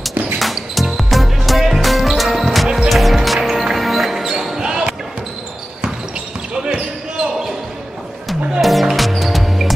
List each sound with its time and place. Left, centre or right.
0.4 s music: centre
4.6 s basketball bounce: centre
6.5 s basketball bounce: right
7.2 s basketball bounce: centre
8.3 s music: centre